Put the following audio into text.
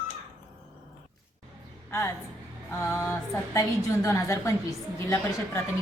आज 27 जून 2025 जिल्हा परिषद प्राथमिक.